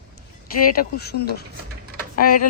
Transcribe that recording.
ট্রেটা খুব সুন্দর। আর এটা।